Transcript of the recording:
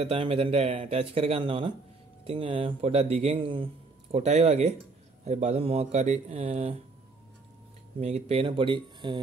තමයි මෙතනට ඇටච් කරගන්න ඕන. ඉතින් පොඩ්ඩක් දිගෙන් කොටයි වගේ. හරි බලමු මොකක් හරි මේකෙත් පේන පොඩි.